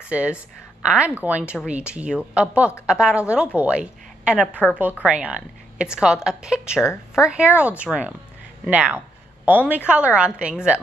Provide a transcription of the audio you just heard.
I'm going to read to you a book about a little boy and a purple crayon. It's called A Picture for Harold's Room. Now, only color on things that